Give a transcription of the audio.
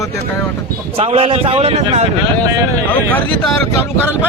काय वाटत. चावळायला चावलं नाहीच ना अजून. अहो, खरेदी तयार चालू करायला पाहिजे.